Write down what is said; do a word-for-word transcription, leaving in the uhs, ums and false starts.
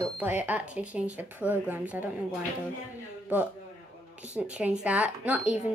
But it actually changed the programs. I don't know why though. But it doesn't change that. Not even.